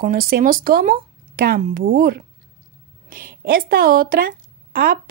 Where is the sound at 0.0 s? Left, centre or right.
Right.